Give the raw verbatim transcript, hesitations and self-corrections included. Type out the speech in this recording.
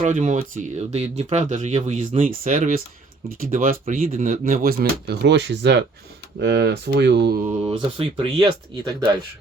Молодці. У Дніпра навіть є виїзний сервіс, який до вас приїде, не, не возьме гроші за, е, свою, за свій приїзд і так далі.